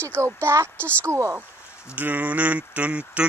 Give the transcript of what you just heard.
To go back to school. Dun, dun, dun, dun.